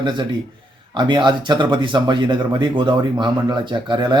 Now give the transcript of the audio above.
करण्यासाठी आम्ही आज छत्रपती संभाजीनगरमध्ये गोदावरी महामंडळाच्या कार्यालयात.